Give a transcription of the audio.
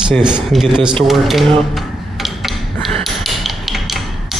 See if I can get this to work out.